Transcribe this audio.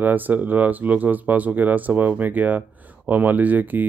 लोकसभा से पास होकर राज्यसभा में गया और मान लीजिए कि।